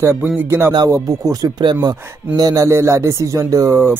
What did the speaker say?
Bu ñu ginnaaw bu Cour suprême nee na la décision de.